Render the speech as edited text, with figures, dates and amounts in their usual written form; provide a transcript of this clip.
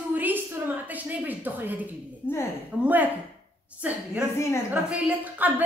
Touriste ولا ما عطيش باش تدخلي هذيك البلاد. لا. مواكل صاحبي. زينة. راه كاين اللي تقبل.